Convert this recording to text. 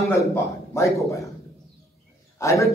Fungal part, mycobiont. I mean.